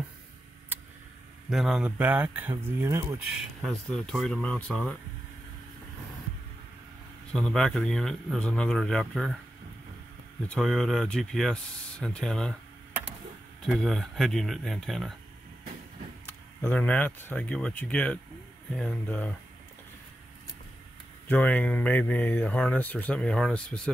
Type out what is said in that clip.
Then on the back of the unit, which has the Toyota mounts on it, so on the back of the unit there's another adapter, the Toyota GPS antenna to the head unit antenna. Other than that, I get what you get, and Joying made me a harness, or sent me a harness specific.